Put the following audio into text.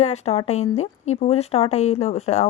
Start అయింది. ఈ పూజ start అయ్యే.